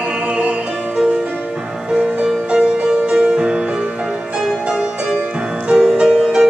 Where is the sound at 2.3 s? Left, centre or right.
Centre.